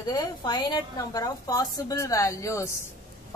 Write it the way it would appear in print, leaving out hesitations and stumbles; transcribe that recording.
Finite number of possible values.